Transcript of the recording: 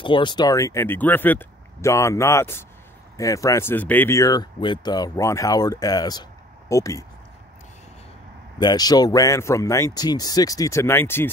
Course, starring Andy Griffith, Don Knotts, and Frances Bavier with Ron Howard as Opie. That show ran from 1960 to 19.